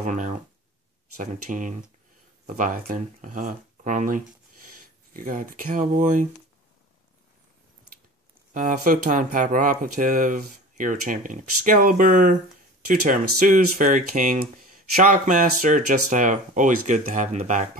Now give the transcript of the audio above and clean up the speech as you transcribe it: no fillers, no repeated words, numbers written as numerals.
Overmount, 17, Leviathan, Cronley, you got the Cowboy, Photon Power Operative, Hero Champion Excalibur, 2 Tiramisus, Fairy King, Shockmaster, just always good to have in the back.